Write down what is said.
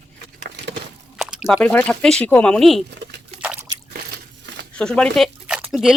বাপের ঘরে থাকতেই শিখো মামুনি, শ্বশুর বাড়িতে গেলে।